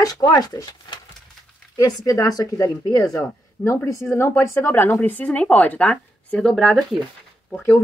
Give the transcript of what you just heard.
As costas, esse pedaço aqui da limpeza, ó, não precisa, não pode ser dobrado, não precisa nem pode, tá? Ser dobrado aqui, porque o